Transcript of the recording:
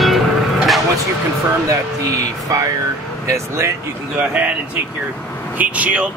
Now, once you've confirmed that the fire is lit, you can go ahead and take your heat shield.